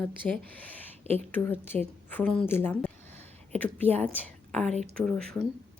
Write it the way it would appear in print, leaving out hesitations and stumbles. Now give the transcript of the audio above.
হচ্ছে একটু হচ্ছে ফোড়ন দিলাম, একটু পেঁয়াজ আর একটু রসুন।